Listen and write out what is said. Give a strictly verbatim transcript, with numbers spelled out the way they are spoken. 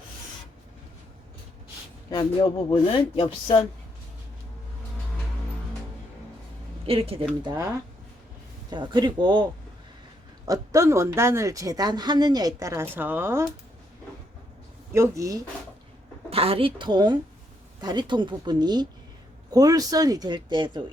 그다음 이 부분은 옆선 이렇게 됩니다. 자, 그리고 어떤 원단을 재단하느냐에 따라서 여기 다리통, 다리통 부분이 골선이 될 때도.